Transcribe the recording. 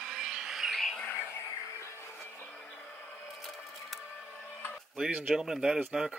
Ladies and gentlemen, that is not